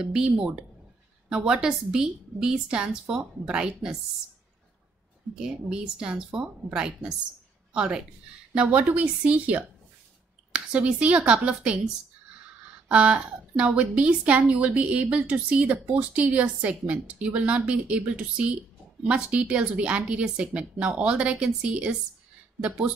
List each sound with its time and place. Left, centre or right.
0.0 s a woman's voice: centre
5.3 s a woman's voice: centre